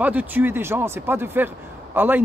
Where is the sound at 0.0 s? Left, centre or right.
Centre.